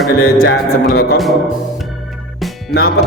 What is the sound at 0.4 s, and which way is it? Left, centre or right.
Music, left.